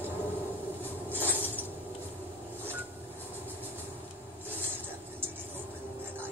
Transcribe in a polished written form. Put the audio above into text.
Step into the open and I.